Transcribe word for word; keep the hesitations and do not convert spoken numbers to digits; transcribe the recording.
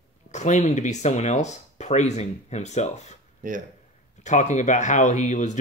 Claiming to be someone else, praising himself. Yeah. Talking about how he was